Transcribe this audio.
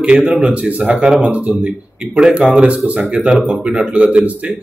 కేంద్రం నుంచి సహకారం అందుతుంది. ఇప్పుడే కాంగ్రెస్కు సంకేతాలు పంపినట్లుగా తెలిస్తే.